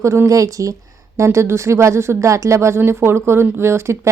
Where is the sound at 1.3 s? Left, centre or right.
Right.